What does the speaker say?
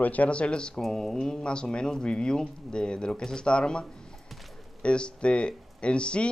Aprovechar a hacerles como un más o menos review de lo que es esta arma. En sí.